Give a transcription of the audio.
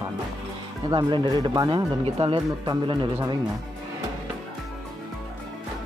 Ini tampilan dari depannya dan kita lihat untuk tampilan dari sampingnya.